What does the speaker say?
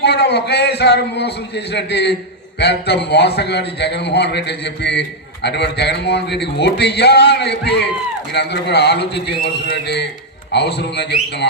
కూడా ఒకేసారి మోసం చేసినట్టు పెద్ద మోసగాడి జగన్మోహన్ రెడ్డి అని చెప్పి, అటువంటి జగన్మోహన్ రెడ్డికి ఓటు ఇయ్యాలా అని చెప్పి మీరందరూ కూడా ఆలోచన చేయవలసినటువంటి అవసరం ఉందని చెప్తున్నాం.